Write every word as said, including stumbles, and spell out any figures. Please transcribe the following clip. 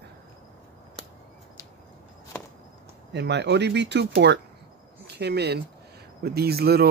And my O D B two port came in with these little